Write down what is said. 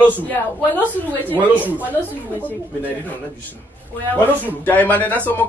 Walosuru. Yeah, walosuru weche. Walosuru. Walosuru weche. Mina irito na juice no. Walosuru. Dai mane nasomo.